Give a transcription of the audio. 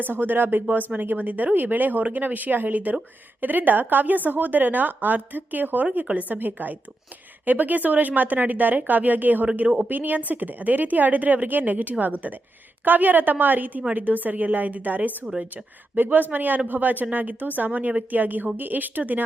ಸಹೋದರ big boss ಮನೆಗೆ ಬಂದಿದ್ದರು. ಈ ವೇಳೆ ಹೊರಗಿನ ವಿಷಯ ಹೇಳಿದ್ದರು. ಇದರಿಂದ ಕಾವ್ಯ ಸಹೋದರನ ಅರ್ಧಕ್ಕೆ ಹೊರಗೆ ಕಳಿಸಬೇಕಾಯಿತು. ಈ ಬಗ್ಗೆ ಸೂರಜ್ ಮಾತನಾಡಿದ್ದಾರೆ. ಕಾವ್ಯಗೆ ಹೊರಗಿರೋ ಒಪಿನಿಯನ್ ಸಿಕ್ಕಿದೆ. ಅದೇ ರೀತಿ ಆಡಿದ್ರೆ ಅವರಿಗೆ ನೆಗೆಟಿವ್ ಆಗುತ್ತದೆ. ಕಾವ್ಯರ ತಮ್ಮ ಆ ರೀತಿ ಮಾಡಿದ್ದು ಸರಿಯಲ್ಲ ಎಂದಿದ್ದಾರೆ ಸೂರಜ್. ಬಿಗ್ ಬಾಸ್ ಮನೆಯ ಅನುಭವ ಚೆನ್ನಾಗಿತ್ತು. ಸಾಮಾನ್ಯ ವ್ಯಕ್ತಿಯಾಗಿ ಹೋಗಿ ಎಷ್ಟು ದಿನ.